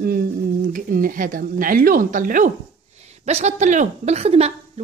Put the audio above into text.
هذا نعلوه نطلعوه. باش غتطلعوه؟ بالخدمة.